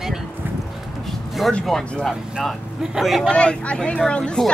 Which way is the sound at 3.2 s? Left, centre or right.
Centre.